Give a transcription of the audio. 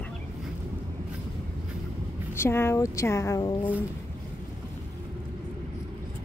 Ciao, ciao.